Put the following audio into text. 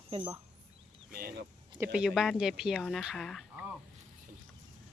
เห็นบ่ แม่นครับ จะไปอยู่บ้านยายเพียวนะคะ